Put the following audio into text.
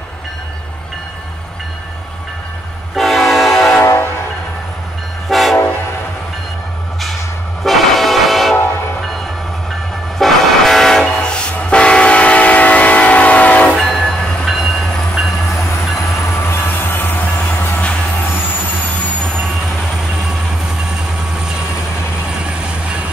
(no speech)